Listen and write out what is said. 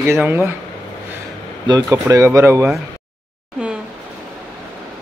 लेके जाऊंगा जो कपड़े का भरा हुआ है।